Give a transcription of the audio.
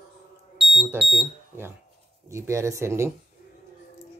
213. Yeah, GPRS sending.